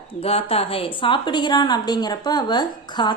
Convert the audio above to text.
காத்தா high. சாப்பிடுகிறான் அப்படிங்கிறப்ப வ.